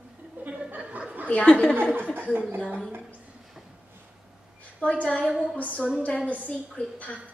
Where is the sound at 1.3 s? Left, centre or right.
Centre.